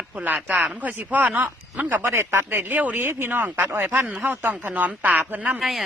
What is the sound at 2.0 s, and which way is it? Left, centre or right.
Speech, right.